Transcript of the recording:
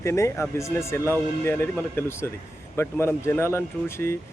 అయితేనే ఆ బిజినెస్ ఎలా ఉంది అనేది మనకు తెలుస్తుంది. బట్ మనం జనాలను చూసి.